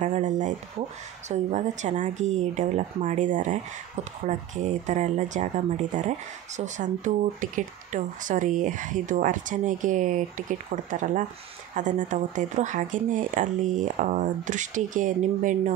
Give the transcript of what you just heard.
ಮರಗಳೆಲ್ಲ ಇದ್ವು. ಸೊ ಇವಾಗ ಚೆನ್ನಾಗಿ ಡೆವಲಪ್ ಮಾಡಿದ್ದಾರೆ, ಕುತ್ಕೊಳ್ಳೋಕ್ಕೆ ಈ ಥರ ಎಲ್ಲ ಜಾಗ ಮಾಡಿದ್ದಾರೆ. ಸೊ ಸಂತು ಟಿಕೆಟ್, ಸಾರಿ, ಇದು ಅರ್ಚನೆಗೆ ಟಿಕೆಟ್ ಕೊಡ್ತಾರಲ್ಲ, ಅದನ್ನು ತಗೋತಾಯಿದ್ರು. ಹಾಗೆಯೇ ಅಲ್ಲಿ ದೃಷ್ಟಿಗೆ ನಿಂಬೆಹಣ್ಣು.